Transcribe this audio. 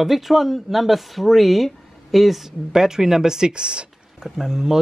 Victron number 3 is battery number 6. Got my